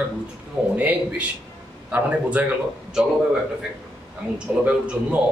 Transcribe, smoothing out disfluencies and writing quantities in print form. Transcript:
গুরুত্ব কিন্তু অনেক বেশি। তার মানে বোঝা গেল জলবায়ু একটা ফ্যাক্টর, এবং জলবায়ুর জন্য।